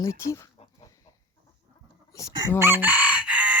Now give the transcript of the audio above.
Летів і співає.